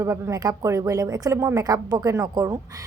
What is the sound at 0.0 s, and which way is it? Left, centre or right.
Speech, right.